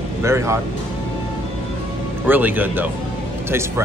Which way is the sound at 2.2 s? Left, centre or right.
Centre.